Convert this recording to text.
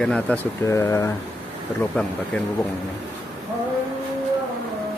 Bagian atas sudah berlubang, bagian luwung ini.